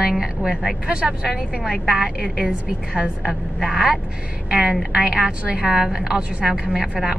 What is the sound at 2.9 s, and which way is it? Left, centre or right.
A woman's voice, centre.